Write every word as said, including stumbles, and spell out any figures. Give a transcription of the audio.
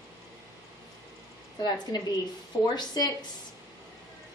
So that's gonna be four six.